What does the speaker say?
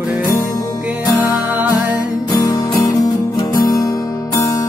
বুকে আয়।